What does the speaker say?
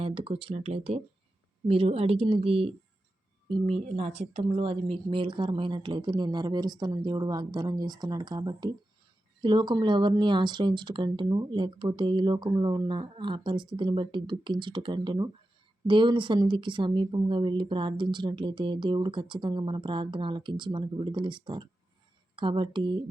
యొద్దకు వచ్చినట్లయితే మీరు అడిగినది మీ నా చిత్తంలో అది మీకు మేలుకరమైనట్లయితే నేను నెరవేరుస్తానని దేవుడు వాగ్దానం చేస్తున్నాడు. కాబట్టి ఈ లోకంలో ఎవరిని ఆశ్రయించుట కంటేను, లేకపోతే ఈ లోకంలో ఉన్న ఆ పరిస్థితిని బట్టి దుఃఖించుట కంటేను దేవుని సన్నిధికి సమీపంగా వెళ్ళి ప్రార్థించినట్లయితే దేవుడు ఖచ్చితంగా మన ప్రార్థన ఆలకించి మనకు విడుదలిస్తారు. కాబట్టి.